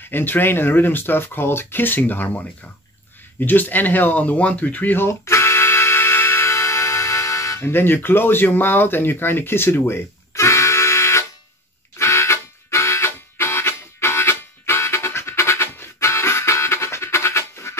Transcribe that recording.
In train and rhythm stuff called kissing the harmonica. You just inhale on the 1, 2, 3 hole, and then you close your mouth and you kind of kiss it away.